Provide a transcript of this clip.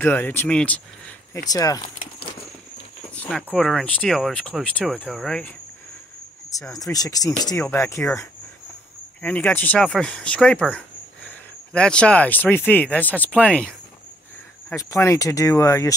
Good. It's, I mean, it's not quarter-inch steel. It's close to it though, right? It's 3/16 steel back here. And you got yourself a scraper that size, 3 feet. That's plenty. That's plenty to do your